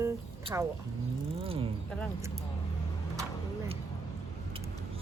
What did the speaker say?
เฒ่า กำลัง